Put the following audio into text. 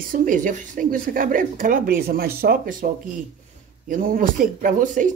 Isso mesmo, eu fiz linguiça calabresa, mas só, pessoal, que eu não mostrei pra vocês.